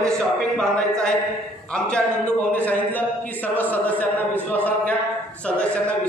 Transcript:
Shopping बांधायचं आहे. आमच्या नंदूभाऊने सांगितलं की सर्व सदस्यांना विश्वासात घ्या, सदस्यांना.